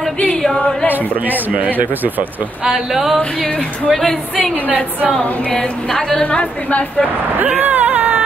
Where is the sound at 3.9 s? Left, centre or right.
Centre.